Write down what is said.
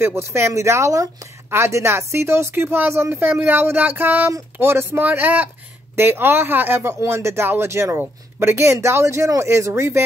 It was Family Dollar. I did not see those coupons on the FamilyDollar.com or the Smart app. They are, however, on the Dollar General. But again, Dollar General is revamping.